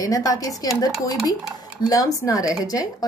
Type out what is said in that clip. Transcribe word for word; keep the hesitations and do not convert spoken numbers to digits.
लेना ताकि इसके अंदर कोई भी लम्स ना रह जाए। और।